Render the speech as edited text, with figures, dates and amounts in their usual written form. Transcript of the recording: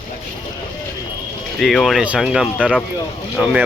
ત્રિવેણી સંગમ તરફ અમે.